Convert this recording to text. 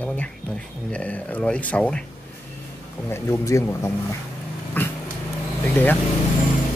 Các bác nhé. Đây, công nghệ Alloy X6 này, công nghệ nhôm riêng của dòng XDS.